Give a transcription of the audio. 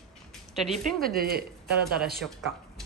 じゃあリビングでダラダラしよっか。